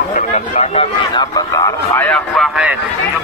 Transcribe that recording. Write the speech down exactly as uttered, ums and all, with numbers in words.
कलकत्ता का मीना बाजार आया हुआ है। जो।